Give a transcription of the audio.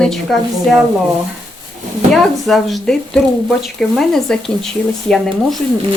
Взяла. Як завжди, трубочки в мене закінчились. Я не можу.